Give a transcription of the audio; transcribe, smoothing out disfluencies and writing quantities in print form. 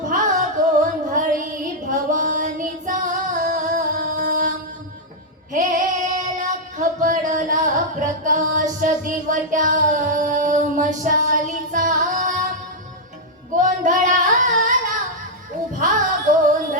उभा गोंधळी भवानीचा, हे लाख पडला प्रकाश दिवट्या मशालीचा, गोंधळाला उभा गोंधळ.